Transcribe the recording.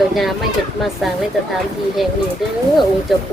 จ้าย่ามาเฮ็ดมาสร้างในสถานที่แห่งนี้เด้อองค์เจ้า